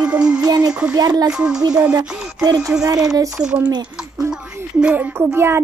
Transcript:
Conviene copiarla subito per giocare adesso con me. Copiare.